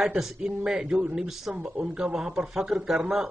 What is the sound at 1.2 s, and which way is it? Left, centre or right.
Speech, centre.